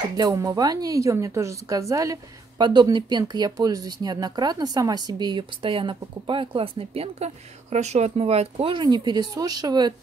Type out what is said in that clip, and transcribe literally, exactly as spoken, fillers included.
Для умывания, ее мне тоже заказали. Подобной пенкой я пользуюсь неоднократно, сама себе ее постоянно покупаю. Классная пенка, хорошо отмывает кожу, не пересушивает.